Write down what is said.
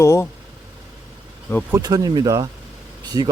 포천입니다. 비가.